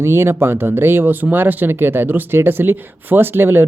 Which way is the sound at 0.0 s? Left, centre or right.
Right.